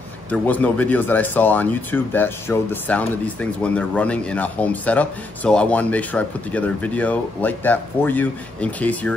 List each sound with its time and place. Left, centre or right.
0.3 s speech: centre